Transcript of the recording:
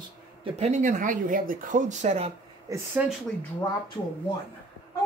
Depending on how you have the code set up, essentially drop to a 1.